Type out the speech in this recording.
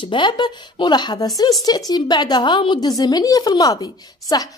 شباب، ملاحظة: since تأتي بعدها مدة زمنية في الماضي، صح.